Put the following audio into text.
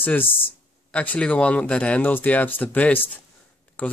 This is actually the one that handles the apps the best, because